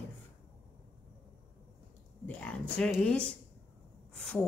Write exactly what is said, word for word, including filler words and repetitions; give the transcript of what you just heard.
The answer is four.